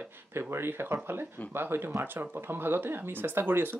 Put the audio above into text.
ফেব্ৰুৱাৰীৰ শেষৰ ফালে বা হয়তো মাৰ্চৰ প্ৰথম ভাগতে আমি চেষ্টা কৰি আছোঁ।